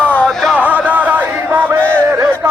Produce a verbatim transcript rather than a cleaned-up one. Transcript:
জাহানারা ইমামের।